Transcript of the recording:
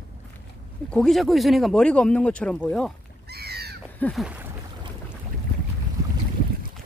고기 잡고 있으니까 머리가 없는 것처럼 보여.